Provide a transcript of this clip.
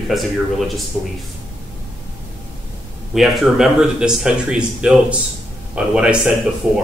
Because of your religious belief. We have to remember that this country is built on what I said before.